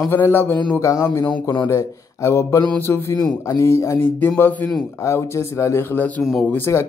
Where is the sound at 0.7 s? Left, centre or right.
Left.